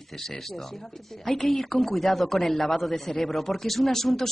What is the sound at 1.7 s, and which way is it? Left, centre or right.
Speech, centre.